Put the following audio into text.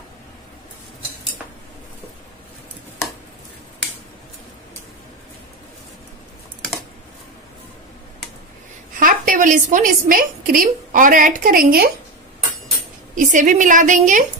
Half table spoon इसमें cream और add करेंगे, इसे भी मिला देंगे।